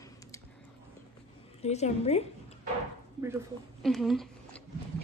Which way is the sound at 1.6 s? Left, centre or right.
Left.